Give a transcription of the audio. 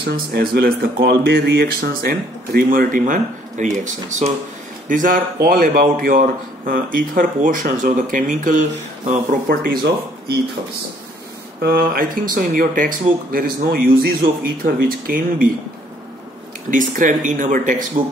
As well as the Kolbe reactions and Reimer-Tiemann reactions. So these are all about your ether portions or the chemical properties of ethers. I think so in your textbook there is no uses of ether which can be described in our textbook.